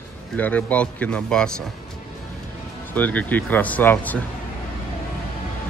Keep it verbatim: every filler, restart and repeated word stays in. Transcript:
Для рыбалки на баса. Смотри, какие красавцы.